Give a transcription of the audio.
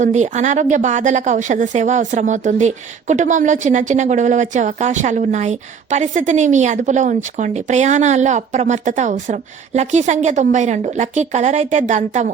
అనారోగ్య బాధలకు ఔషధ సేవ అవసరమవుతుంది. కుటుంబంలో చిన్న చిన్న గొడవలు వచ్చే అవకాశాలు ఉన్నాయి. పరిస్థితిని మీ అదుపులో ఉంచుకోండి. ప్రయాణాల్లో అప్రమత్తత అవసరం. లక్కీ సంఖ్య 92. లక్కీ కలర్ అయితే దంతము.